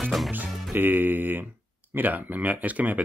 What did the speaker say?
Estamos. Mira, es que me apetece.